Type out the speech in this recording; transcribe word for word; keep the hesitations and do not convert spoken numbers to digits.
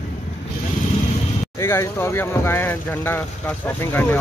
ठीक है गाइस, तो अभी हम लोग आए हैं झंडा का शॉपिंग करने।